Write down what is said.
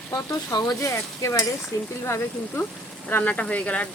কত সহজে একেবারে সিম্পলভাবে কিন্তু রান্নাটা হয়ে গেল। আর